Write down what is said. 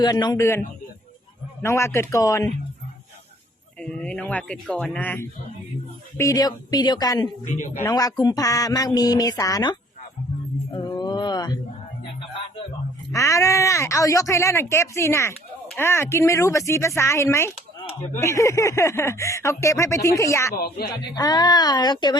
อน น้องเดือน น้องวาเกิดก่อน เออ น้องวาเกิดก่อนนะ ปีเดียวกัน น้องวากุมภา มากมีเมษาเนาะ เออ เอาได้ เอายกให้แล้วนะ เก็บสินะ กินไม่รู้ภาษีภาษาเห็นไหม เอาเก็บให้ไปทิ้งขยะ เออ เอาเก็บ